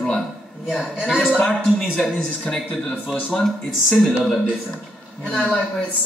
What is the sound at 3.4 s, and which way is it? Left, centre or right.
Speech, centre.